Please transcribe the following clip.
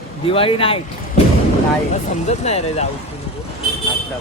Diwali night. नाही. समजत नाही रे, जाऊ.